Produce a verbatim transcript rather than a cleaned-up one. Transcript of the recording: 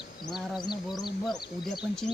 महाराजनं बरोबर उद्या पंचमी.